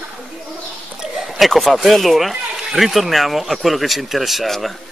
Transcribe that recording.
Ecco fatto, e allora ritorniamo a quello che ci interessava.